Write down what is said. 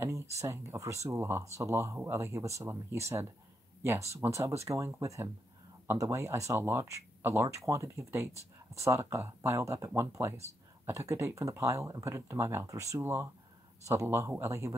Any saying of Rasulullah sallallahu alaihi wasallam? He said, yes, once I was going with him. On the way I saw a large quantity of dates of sadaqah piled up at one place. I took a date from the pile and put it into my mouth. Rasulullah sallallahu alaihi